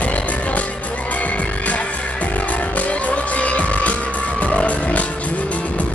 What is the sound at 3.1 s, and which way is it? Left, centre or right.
Music, left.